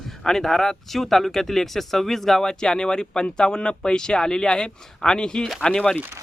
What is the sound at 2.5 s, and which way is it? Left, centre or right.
Speech, centre.